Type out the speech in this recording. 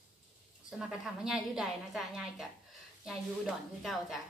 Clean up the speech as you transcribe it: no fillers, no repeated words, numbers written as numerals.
ส่วนมากก็ถามว่ายายอยู่ใดนะจ้ะ ยายก็ยายอยู่อุดรคือเก่าจ้ะ